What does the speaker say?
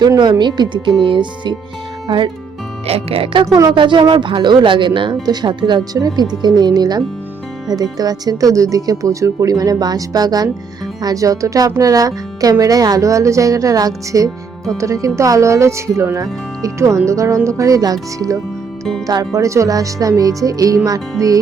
জন্য আমি প্রীতিকে নিয়ে এসেছি। আর একা একা কোনো কাজে আমার ভালোও লাগে না, তো সাথে তার জন্য প্রীতিকে নিয়ে নিলাম। আর দেখতে পাচ্ছেন তো দুদিকে প্রচুর পরিমাণে বাঁশ বাগান। আর যতটা আপনারা ক্যামেরায় আলো আলো জায়গাটা রাখছে ততটা কিন্তু আলো আলো ছিল না, একটু অন্ধকার অন্ধকারই লাগছিল। তো তারপরে চলে আসলাম এই যে এই মাঠ দিয়ে।